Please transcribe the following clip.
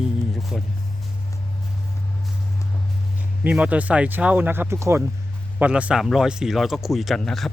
ทุกคน มีมอเตอร์ไซค์เช่านะครับ ทุกคนวันละ 300 400 ก็คุยกันนะครับ